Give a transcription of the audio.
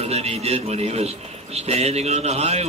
Than he did when he was standing on the highway.